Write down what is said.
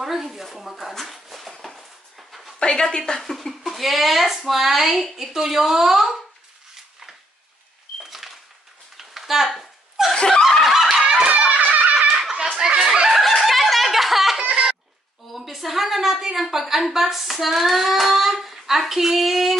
Parang hindi ako makaano. Pahiga, tita. Yes, why? Ito yung cut. Cut agad. O, umpisahan na natin ang pag-unbox sa aking